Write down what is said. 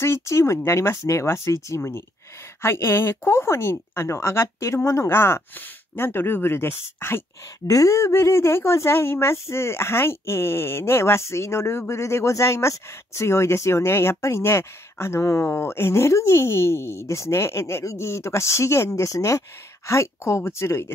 水チームになりますね。和水チームに。はい、候補に、上がっているものが、なんとルーブルです。はい。ルーブルでございます。はい。ね、和水のルーブルでございます。強いですよね。やっぱりね、エネルギーですね。エネルギーとか資源ですね。はい。鉱物類です。